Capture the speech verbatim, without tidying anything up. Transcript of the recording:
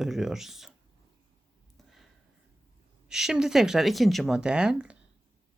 Örüyoruz. Şimdi tekrar ikinci model.